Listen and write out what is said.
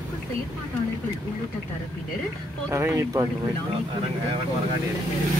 செயற்பாட்டாளர்கள் உள்ளிட்ட தரப்பினர் பொது இறங்கி நிப்பாட்டணும். இறங்காட்டி.